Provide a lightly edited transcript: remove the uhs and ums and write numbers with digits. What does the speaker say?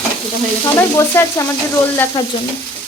সবাই বসে আছে আমাদের রোল দেখার জন্য।